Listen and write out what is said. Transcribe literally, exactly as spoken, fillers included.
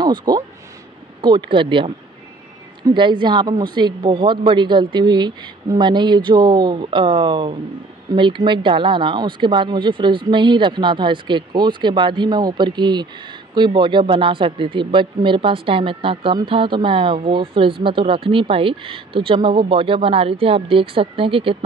उसको कोट कर दिया। गाइज़ यहाँ पर मुझसे एक बहुत बड़ी गलती हुई, मैंने ये जो मिल्क मेड डाला ना, उसके बाद मुझे फ्रिज में ही रखना था इस केक को, उसके बाद ही मैं ऊपर की कोई बॉर्डर बना सकती थी, बट मेरे पास टाइम इतना कम था तो मैं वो फ्रिज में तो रख नहीं पाई। तो जब मैं वो बॉर्डर बना रही थी, आप देख सकते हैं कि कितना।